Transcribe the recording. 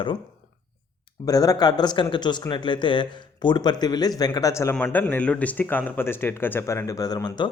Brother యొక్క address కనుక చూసుకున్నట్లయితే పూడిపర్తి విలేజ్, వెంకటాచలం మండల్, నెల్లూరు డిస్టిక్, ఆంధ్రప్రదేశ్ స్టేట్గా చెప్పారండి బ్రదర్ మనతో.